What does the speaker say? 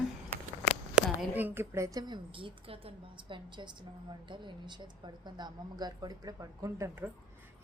ఇంక ఇప్పుడైతే మేము గీత్కాతో బాగా స్పెండ్ చేస్తున్నాం అనమాట. లెనిషా అయితే పడుకుంది, అమ్మమ్మ గారు కూడా ఇప్పుడే పడుకుంటున్నారు.